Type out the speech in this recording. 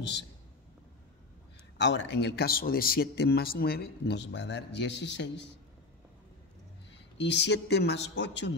11. Ahora, en el caso de 7 más 9 nos va a dar 16. Y 7 más 8